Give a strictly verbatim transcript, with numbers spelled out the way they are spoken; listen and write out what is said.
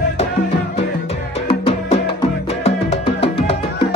(no speech)